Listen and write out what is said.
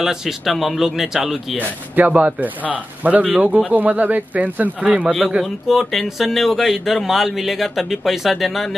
वाला सिस्टम हम लोग ने चालू किया है। क्या बात है। हाँ, मतलब लोगों को मतलब एक टेंशन फ्री, मतलब उनको टेंशन नहीं होगा, इधर माल मिलेगा तभी पैसा देना।